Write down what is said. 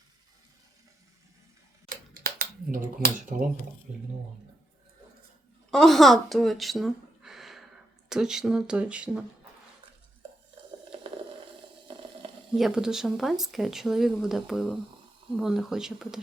Да, вы куда лампу купили, ну ладно. Ага, точно. Точно, точно. Я буду шампанське, а чоловік буде пивом, бо не хоче пити.